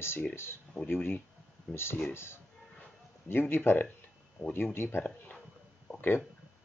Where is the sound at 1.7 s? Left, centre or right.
Left.